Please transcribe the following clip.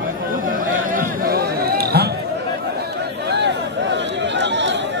Ha?